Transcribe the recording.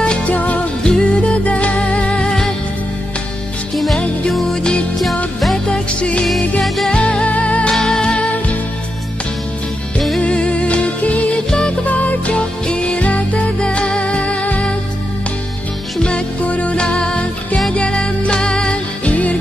Bűnödet, s ki meggyógyítja betegségedet. Ő ki megváltja életedet, s megkoronáz kegyelemmel.